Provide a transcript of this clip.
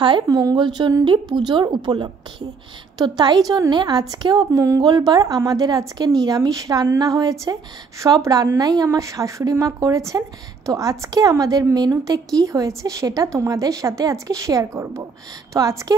হয় মঙ্গলচণ্ডী পুজোর উপলক্ষে। তো তাই জন্যে আজকেও মঙ্গলবার আমাদের আজকে নিরামিষ রান্না হয়েছে। সব রান্নাই আমার শাশুড়ি মা করেছেন। তো আজকে আমাদের মেনুতে কি হয়েছে সেটা তোমাদের সাথে আজকে শেয়ার করব। তো আজকে।